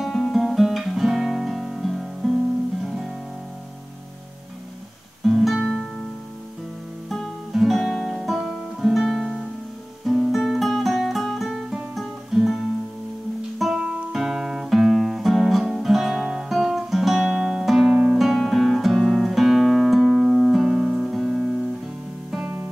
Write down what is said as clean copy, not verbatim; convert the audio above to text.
(no speech)